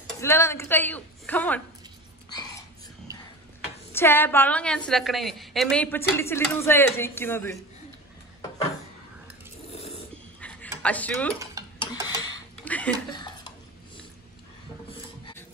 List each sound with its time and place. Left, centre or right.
0.0 s speech: centre
3.9 s a woman's voice: centre
9.7 s filing: centre
10.8 s speech: centre
11.8 s tick-tock: centre
12.5 s a sound: centre
14.9 s a sound: centre